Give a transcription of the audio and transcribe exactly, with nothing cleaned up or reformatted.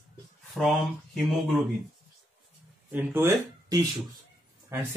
From hemoglobin into a tissues. And.